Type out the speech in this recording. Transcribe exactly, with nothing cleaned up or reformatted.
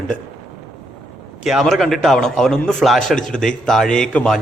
Camera കണ്ടിട്ടാവണം അവനൊന്ന് flash അടിച്ചിട്ട് ദേ താഴേക്ക് മാഞ്ഞു.